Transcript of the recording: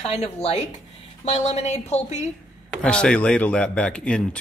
Kind of like my lemonade pulpy. I say ladle that back into.